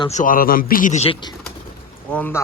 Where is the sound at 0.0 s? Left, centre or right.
Left.